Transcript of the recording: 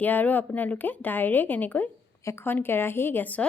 এতিয়া আৰু আপোনালোকে ডাইৰেক্ট এনেকৈ এখন কেৰাহী গেছত।